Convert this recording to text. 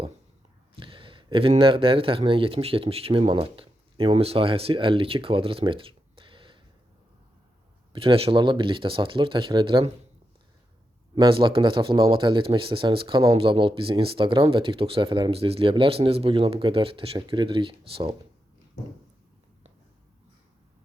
Evin nəqd dəyəri təxminən 70-72 min manatdır. Ümumi sahəsi 52 kvadrat metr. Bütün əşyalarla birlikdə satılır. Təkrar edirəm. Mənzil haqqında ətraflı məlumat əldə etmək istəsəniz kanalımıza abunə olub bizi Instagram və TikTok səhifələrimizdə izləyə bilərsiniz. Bu günə bu qədər. Təşəkkür edirik. Sağ olun.